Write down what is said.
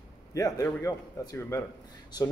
Yeah, there we go. That's even better. So.